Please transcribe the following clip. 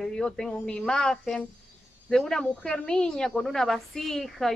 Yo tengo una imagen de una mujer niña con una vasija.